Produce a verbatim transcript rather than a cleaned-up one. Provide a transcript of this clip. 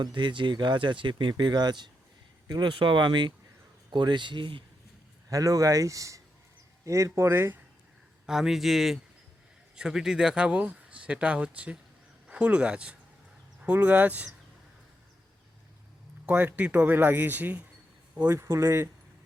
মধ্যে যে গাছ আছে, পেঁপে গাছ, এগুলো সব আমি করেছি। হ্যালো গাইস, এরপরে আমি যে ছবিটি দেখাবো সেটা হচ্ছে ফুল গাছ। ফুল গাছ কয়েকটি টবে লাগিয়েছি। ওই ফুলে।